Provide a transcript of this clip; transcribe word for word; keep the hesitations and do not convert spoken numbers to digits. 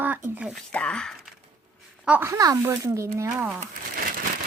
인사해봅시다. 어, 하나 안 보여준 게 있네요.